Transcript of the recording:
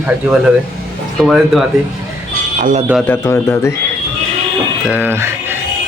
5G mobile হবে তোমাদের দোয়াতে, আল্লাহর দোয়াতে আর তোমাদের দোয়াতে। তা।